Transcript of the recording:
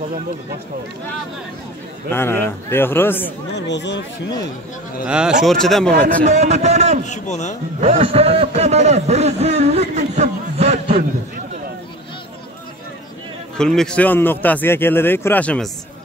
Ana, Behruz. Bozorov shumi? Ha, sho'rchidan bu bachcha. Shu bola. Bosh tovoqqa mana 150 ming so'm zot keldi. Kulmiksiyon nuqtasiga keldi kurashimiz.